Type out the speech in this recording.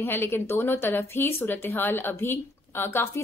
हैं, लेकिन दोनों तरफ ही सूरत हाल अभी काफी।